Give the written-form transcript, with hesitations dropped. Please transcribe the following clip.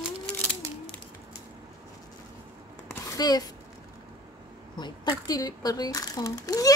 Fifth. May takili pa rin.